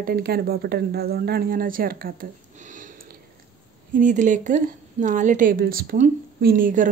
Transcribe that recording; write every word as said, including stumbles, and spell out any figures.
എനിക്ക് അനുഭവപ്പെട്ടിട്ടുണ്ട്. അതുകൊണ്ടാണ് ഞാനത് ചേർക്കാത്തത്. ഇനി ഇതിലേക്ക് നാല് table spoon vinegar.